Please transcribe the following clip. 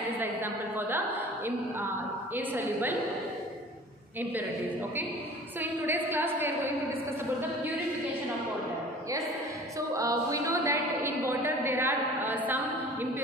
Is the example for the insoluble impurities. Okay. So in today's class we are going to discuss about the purification of water. Yes. So we know that in water there are some impurities.